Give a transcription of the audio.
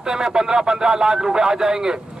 में 15-15 लाख रुपए आ जाएंगे।